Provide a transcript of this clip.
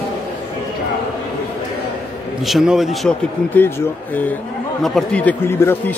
19-18 il punteggio, è una partita equilibratissima.